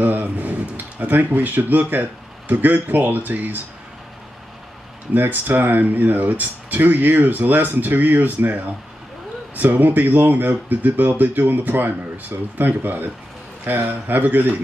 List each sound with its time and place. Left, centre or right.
0.0 s speech: right
5.1 s speech: right